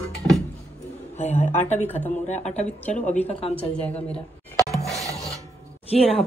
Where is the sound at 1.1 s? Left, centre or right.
Left.